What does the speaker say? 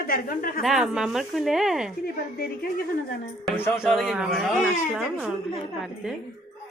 না, মামার কুলে। তো আমরা এখন আসলাম আমার ভাইয়ের বাড়িতে।